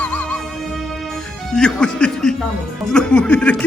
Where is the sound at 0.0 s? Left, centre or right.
Centre.